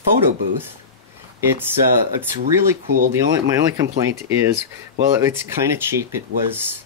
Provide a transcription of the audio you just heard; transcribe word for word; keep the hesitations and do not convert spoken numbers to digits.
Photo booth. It's uh, it's really cool. The only my only complaint is, well, it's kind of cheap. It was.